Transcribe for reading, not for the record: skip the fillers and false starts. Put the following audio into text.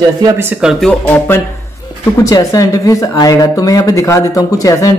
जैसे ही आप इसे करते हो ओपन तो कुछ ऐसा इंटरफेस आएगा। तो मैं यहाँ पे दिखा देता हूँ, कुछ ऐसा।